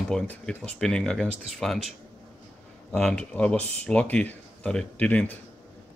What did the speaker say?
Point it was spinning against this flange, and I was lucky that it didn't.